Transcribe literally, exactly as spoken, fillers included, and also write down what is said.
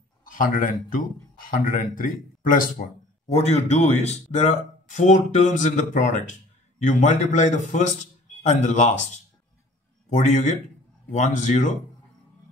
hundred and two, hundred and three plus one. What you do is, there are four terms in the product. You multiply the first and the last. What do you get? one zero.